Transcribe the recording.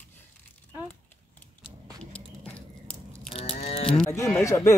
Lakini maisha babe.